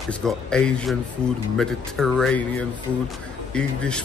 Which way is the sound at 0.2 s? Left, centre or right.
Centre.